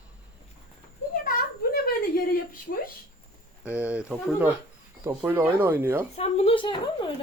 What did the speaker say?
Ya bu ne böyle yere yapışmış? Topuyla oyun oynuyor. Sen bunu şey yapar mı öyle?